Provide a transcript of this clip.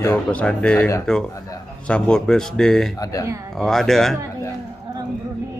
Untuk bersanding, untuk sambut birthday. Ada. Oh, ada eh? Ada yang orang Brunei.